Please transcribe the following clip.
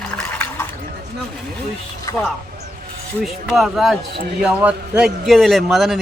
Pushpa Pushparaj తగ్గేదిలే Madana.